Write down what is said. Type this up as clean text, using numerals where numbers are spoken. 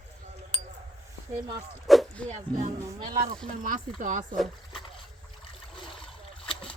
সেই মাছ দিয়ে আজকে আনবো। মেলা রকমের মাছই তো আছে।